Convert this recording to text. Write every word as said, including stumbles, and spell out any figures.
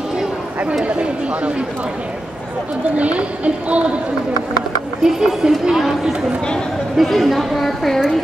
I've been living in Toronto for ten years. Of the land and all of its resources. This is simply not sustainable. This is not where our priorities.